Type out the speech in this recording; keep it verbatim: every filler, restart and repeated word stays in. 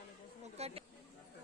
ఒకటి.